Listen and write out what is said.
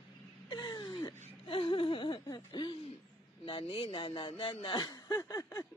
Nani, na, na, na, na.